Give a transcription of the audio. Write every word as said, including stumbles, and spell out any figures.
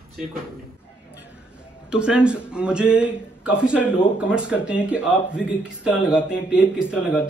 Save कर। तो friends, मुझे काफ़ी सारे लोग कमेंट्स करते हैं कि आप विग किस तरह लगाते हैं, टेप किस तरह लगाते हैं।